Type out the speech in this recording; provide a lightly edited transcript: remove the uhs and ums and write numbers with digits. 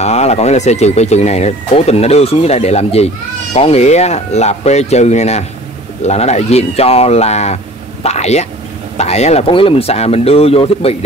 Đó là có nghĩa là C trừ P trừ này nó cố tình nó đưa xuống dưới đây để làm gì? Có nghĩa là P trừ này nè là nó đại diện cho là tải á, tải á là có nghĩa là mình xài, mình đưa vô thiết bị.